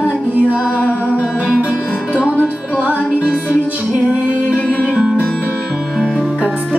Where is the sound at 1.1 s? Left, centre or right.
Right.